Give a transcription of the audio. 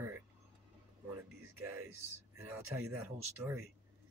Hurt one of these guys, and I'll tell you that whole story.